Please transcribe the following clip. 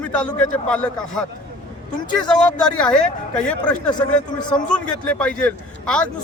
तुम्ही तालुक्याचे पालक आहात, तुमची जबाबदारी आहे का हे प्रश्न सगळे तुम्ही समजून घेतले पाहिजे. आज.